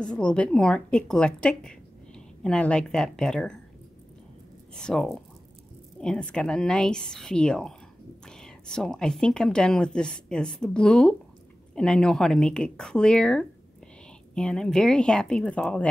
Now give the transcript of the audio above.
Is a little bit more eclectic, and I like that better. So, and it's got a nice feel. So I think I'm done with this as the blue, and I know how to make it clear, and I'm very happy with all that.